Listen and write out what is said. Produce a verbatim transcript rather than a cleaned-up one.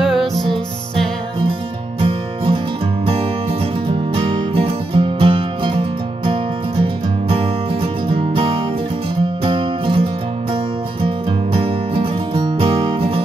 Universal sound.